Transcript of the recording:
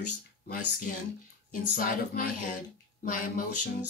My skin, inside of my head, my emotions.